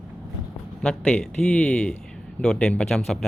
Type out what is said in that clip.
นักเตะที่ โดดเด่นประจำสัปดาห์